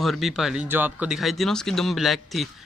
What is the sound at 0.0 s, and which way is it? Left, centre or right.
Speech, centre.